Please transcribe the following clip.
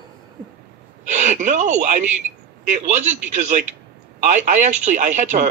No, I mean, it wasn't because, like, I had to.